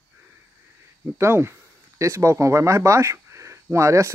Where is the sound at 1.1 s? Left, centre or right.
Right.